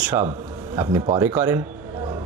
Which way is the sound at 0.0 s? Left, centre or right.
Centre.